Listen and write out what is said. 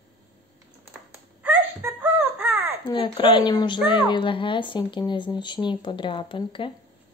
На екрані можливі легесенькі, незначні подряпинки.